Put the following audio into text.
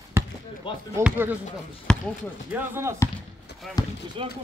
Колку е резултатот? Колку е? 1 за нас. Уште еден.